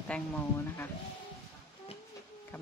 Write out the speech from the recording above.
แตงโมนะคะ